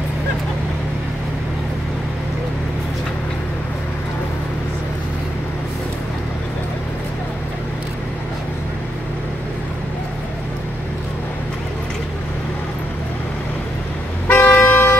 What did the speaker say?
(no speech)